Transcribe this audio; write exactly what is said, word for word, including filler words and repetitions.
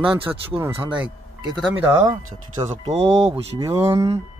도난차 치고는 상당히 깨끗합니다. 자, 뒷좌석도 보시면.